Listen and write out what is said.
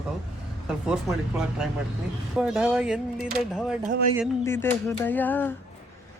ಸ್ವಲ್ಪ ಫೋರ್ಸ್ ಮಾಡಿ ಇಟ್ಕೊಳಕ್ಕೆ ಟ್ರೈ ಮಾಡ್ತೀನಿ. ಢವ ಎಂದಿದೆ, ಢವ ಢವ ಎಂದಿದೆ ಹೃದಯ.